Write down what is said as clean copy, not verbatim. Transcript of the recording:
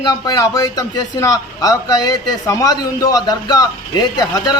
పైన అపవిత్రం చేసిన ఆ యొక్క ఏదైతే సమాధి ఉందో ఆ దర్గా ఏదైతే హజర.